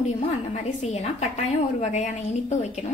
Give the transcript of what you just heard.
முடியுமோ அந்த மாதிரி செய்யலாம். கட்டாயம் ஒரு வகையான இனிப்பு வைக்கணும்.